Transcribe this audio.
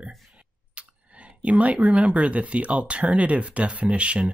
You might remember that the alternative definition